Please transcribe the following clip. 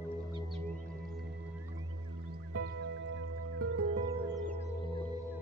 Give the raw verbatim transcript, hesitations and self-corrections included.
(no speech)